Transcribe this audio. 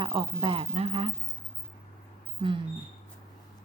ออกแบบนะคะ